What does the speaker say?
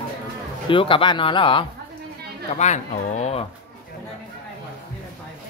พี่ยุกลับบ้านนอนแล้วเหรอ กลับบ้าน โอ้